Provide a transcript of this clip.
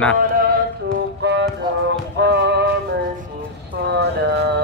Na.